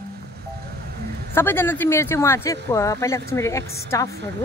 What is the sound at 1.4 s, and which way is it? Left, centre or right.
Speech, centre.